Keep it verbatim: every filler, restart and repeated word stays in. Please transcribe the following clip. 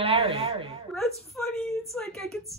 That's funny. It's like I could.